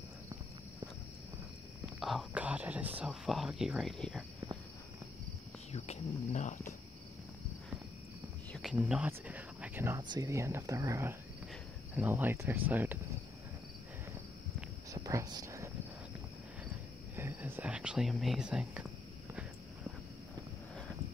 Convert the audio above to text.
Oh god, it is so foggy right here. You cannot. I cannot see the end of the road. And the lights are so suppressed. It is actually amazing.